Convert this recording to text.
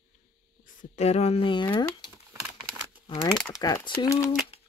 Set that on there. All right, I've got two.